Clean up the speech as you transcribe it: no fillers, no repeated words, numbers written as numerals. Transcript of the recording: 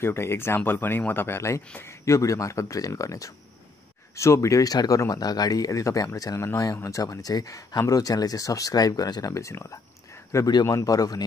एउटा एक्जाम्पल पनि म तपाईहरुलाई यो भिडियो मार्फत प्रेजेन्ट गर्नेछु। So video start गर्नुभन्दा अगाडि यदि तपाई हाम्रो च्यानलमा नयाँ हुनुहुन्छ भने चाहिँ हाम्रो च्यानललाई चाहिँ सब्स्क्राइब गर्न चाहिँ नबिर्सिनु होला र भिडियो मन पर्यो भने।